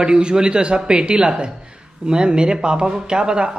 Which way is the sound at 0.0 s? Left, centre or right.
Right.